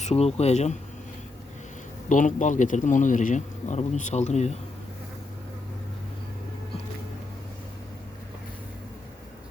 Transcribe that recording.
Suluğu koyacağım. Donuk bal getirdim, onu vereceğim. Arı bugün saldırıyor.